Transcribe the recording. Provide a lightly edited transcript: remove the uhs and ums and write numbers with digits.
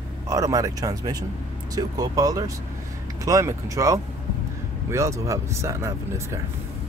Automatic transmission, two cup holders, climate control. We also have a sat nav in this car.